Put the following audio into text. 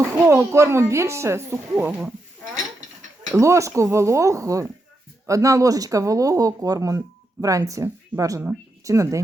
Сухого корму більше, сухого. Ложку вологого, одна ложечка вологого корму вранці бажано, чи на день.